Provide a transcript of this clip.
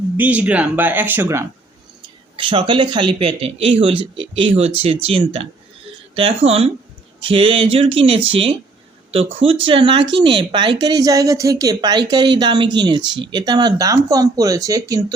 20 গ্রাম বা 100 গ্রাম সকালে খালি পেটে। এই হচ্ছে চিন্তা। তো এখন খেজুর কিনেছি, তো খুচরা না কিনে পাইকারি জায়গা থেকে পাইকারি দামে কিনেছি, এতে আমার দাম কম পড়েছে, কিন্তু।